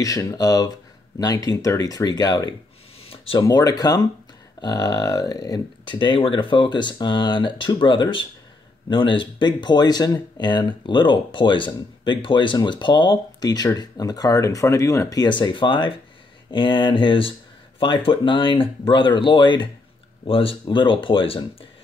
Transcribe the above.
Of 1933 Goudey. So more to come. And today we're going to focus on two brothers known as Big Poison and Little Poison. Big Poison was Paul, featured on the card in front of you in a PSA 5, and his 5'9" brother Lloyd was Little Poison.